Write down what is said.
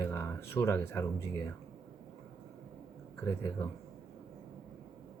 수월하게 잘 움직여요. 그래 되고.